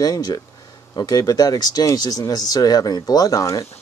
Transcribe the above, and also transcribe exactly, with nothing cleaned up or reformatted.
It. Okay, but that exchange doesn't necessarily have any blood on it.